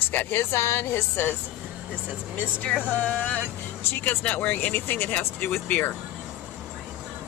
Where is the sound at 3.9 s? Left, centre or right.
Left.